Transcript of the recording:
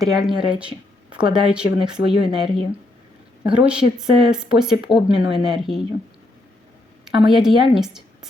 Матеріальні речі, вкладаючи в них свою енергію. Гроші – це спосіб обміну енергією. А моя діяльність – це